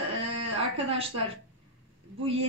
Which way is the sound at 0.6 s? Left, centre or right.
Centre.